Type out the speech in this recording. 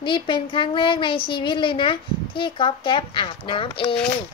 นี่เป็นครั้งแรกในชีวิตเลยนะ ที่ก๊อบแก๊บอาบน้ำเอง